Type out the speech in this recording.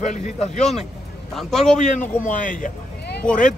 Felicitaciones, tanto al gobierno como a ella, por este.